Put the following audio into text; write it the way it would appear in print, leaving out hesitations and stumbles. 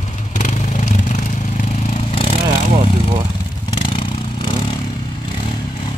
Ne, já, ty vole.